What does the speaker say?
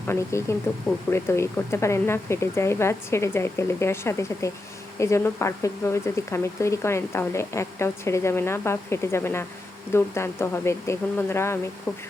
অনেকেই কিন্তু কুরকুরে তৈরি করতে পারেন না, ফেটে যায় বা ছেড়ে যায় তেলে দেওয়ার সাথে সাথে। এজন্য পারফেক্টভাবে যদি খামির তৈরি করেন তাহলে একটাও ছেড়ে যাবে না বা ফেটে যাবে না, দুর্দান্ত হবে। দেখুন বন্ধুরা, আমি খুব